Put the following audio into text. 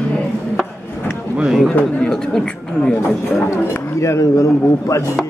뭐야, 이것도 내야 되고 저도 내야 된다. 일하는 거는 못 빠지지.